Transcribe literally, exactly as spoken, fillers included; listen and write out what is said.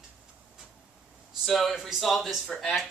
So if we solve this for x,